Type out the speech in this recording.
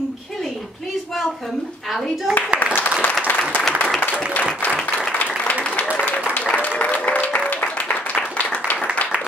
Killie, please welcome Ali Dolphin.